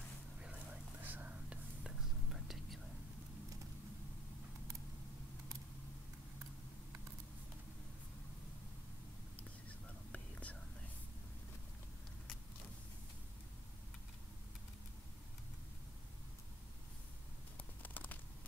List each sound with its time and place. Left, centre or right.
1.0 s whispering: right
1.8 s whispering: centre
10.1 s whispering: left
17.6 s a sound: left